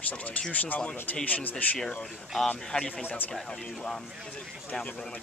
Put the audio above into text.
Substitutions, a lot of rotations this year. How do you think that's going to help you down the road?